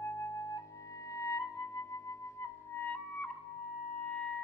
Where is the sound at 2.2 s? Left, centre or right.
Left.